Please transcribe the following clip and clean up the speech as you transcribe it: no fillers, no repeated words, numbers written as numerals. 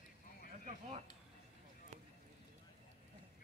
Let's go, four.